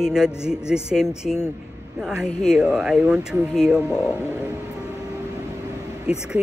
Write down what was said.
Not the same thing. No, I hear, I want to hear more. It's.